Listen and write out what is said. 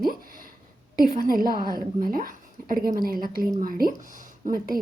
Tiffin ಎಲ್ಲ ಆದಮೇಲೆ ಅಡುಗೆ ಮನೆ ಎಲ್ಲ ಕ್ಲೀನ್ ಮಾಡಿ ಮತ್ತು.